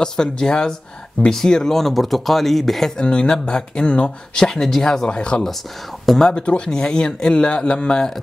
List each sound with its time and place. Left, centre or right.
0.0 s speech: left; by 2.9 s centre
3.0 s speech: left; by 5.0 s centre
5.0 s speech: left
6.4 s speech: left